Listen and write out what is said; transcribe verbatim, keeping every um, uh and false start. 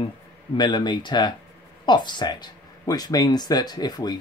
Millimeter offset, which means that if we